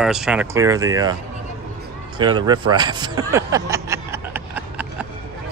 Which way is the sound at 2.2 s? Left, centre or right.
Centre.